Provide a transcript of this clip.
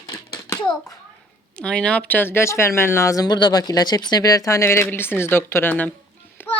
Çok. Ay ne yapacağız? İlaç vermen lazım. Burada bak ilaç. Hepsine birer tane verebilirsiniz doktor hanım. Bu.